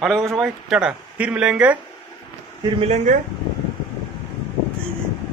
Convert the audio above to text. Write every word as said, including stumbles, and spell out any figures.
ভালো থাকো সবাই, টাটা। ফির মিলেঙ্গে, ফির মিলেঙ্গে।